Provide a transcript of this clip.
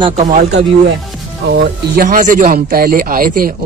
कमाल का व्यू है। और यहाँ से जो हम पहले आए थे।